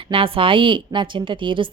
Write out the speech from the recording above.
నా సాయి నా చింత తీరుస్తాడు.